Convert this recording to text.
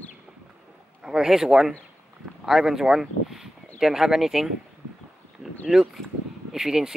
Well, here's one. Ivan's one. Didn't have anything. Luke, if you didn't see.